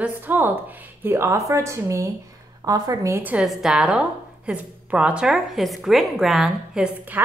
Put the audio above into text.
Was told. He offered me to his daddle, his brother, his grin-gran, his cat.